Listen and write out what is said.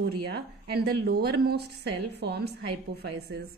And the lowermost cell forms hypophysis.